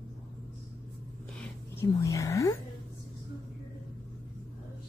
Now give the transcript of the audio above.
이게 뭐야?